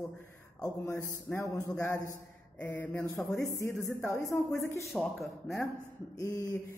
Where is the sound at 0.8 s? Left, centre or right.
Left.